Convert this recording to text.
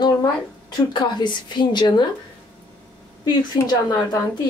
Normal Türk kahvesi fincanı, büyük fincanlardan değil.